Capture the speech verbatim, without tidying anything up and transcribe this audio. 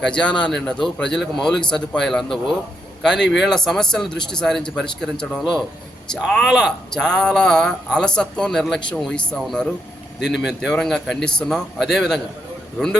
ఖజానా నిండదు, ప్రజలకు మౌలిక సదుపాయాలు అందవు. కానీ వీళ్ళ సమస్యలను దృష్టి సారించి పరిష్కరించడంలో చాలా చాలా అలసత్వం, నిర్లక్ష్యం వహిస్తూ ఉన్నారు. దీన్ని మేము తీవ్రంగా ఖండిస్తున్నాం. అదేవిధంగా రెండు.